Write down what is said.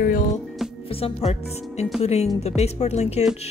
Material for some parts, including the baseboard linkage,